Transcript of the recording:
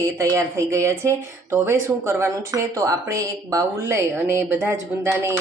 એ તૈયાર થઈ ગયા છે. તો હવે શું કરવાનું છે? તો આપણે એક બાઉલ લઈ અને બધા જ ગુંદાને.